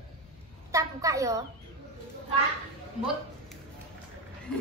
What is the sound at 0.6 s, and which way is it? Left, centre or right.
Speech, centre.